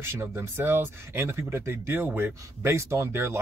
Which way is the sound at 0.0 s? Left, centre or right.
Right.